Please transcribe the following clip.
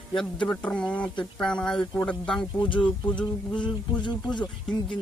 ಎದ್ದು ಬಿಟ್ರು ತಿಪ್ಪೆ ನಾಯಿ ಕೂಡ ಇದ್ದಂಗೆ ಪೂಜು ಪೂಜು ಪೂಜು ಪೂಜು ಪೂಜು. ಹಿಂದಿನ.